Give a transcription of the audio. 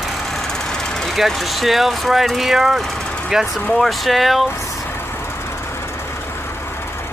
You got your shelves right here. You got some more shelves.